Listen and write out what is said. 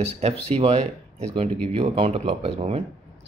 This FCY is going to give you a counterclockwise moment.